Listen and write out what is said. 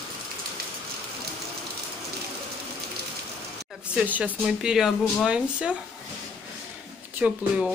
Так, все, сейчас мы переобуваемся в теплую.